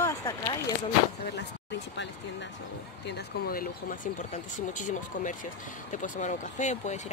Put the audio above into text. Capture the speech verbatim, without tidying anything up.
Hasta acá y es donde vas a ver las principales tiendas o tiendas como de lujo más importantes y muchísimos comercios. Te puedes tomar un café, puedes ir